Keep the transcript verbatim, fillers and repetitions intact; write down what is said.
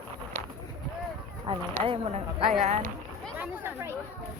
Ano, ayaw mo na. Ayan. Ano sa price?